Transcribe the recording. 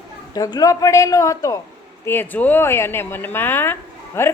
ઢગલો પડેલો હતો. તે જોઈ અને મનમાં હર્ષ.